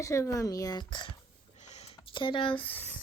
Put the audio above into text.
Pokażę wam jak. Teraz.